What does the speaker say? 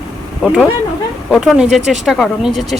ওঠো ওঠো, নিজের চেষ্টা করো, নিজের চেষ্টা।